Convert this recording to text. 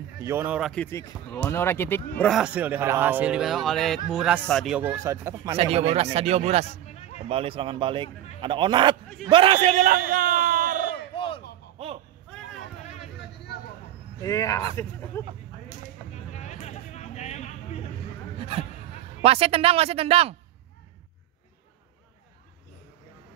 Yono Rakitic. Yono Rakitic berhasil dihalau. Berhasil dihalau oleh Buras. Sadio Buras. Kembali serangan balik. Ada Onat berhasil dilanggar. Iya. Wasit tendang, wasit tendang.